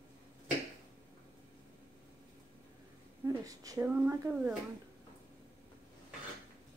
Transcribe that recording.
I'm just chilling like a villain.